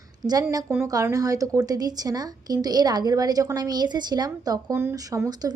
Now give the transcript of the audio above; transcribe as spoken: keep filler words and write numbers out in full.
জানি না কোনো কারণে হয়তো করতে দিচ্ছে না, কিন্তু এর আগের বারে যখন আমি এসেছিলাম তখন সমস্ত।